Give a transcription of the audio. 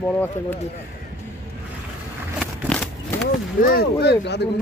বড় আছে একবার দিয়ে।